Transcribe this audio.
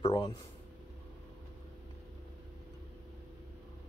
One.